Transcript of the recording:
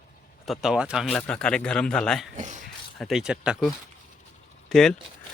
आता तवा चांगल्या प्रकारे गरम झाला आहे. आता याच्यात टाकू तेल.